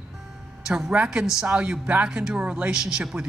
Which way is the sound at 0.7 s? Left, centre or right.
Centre.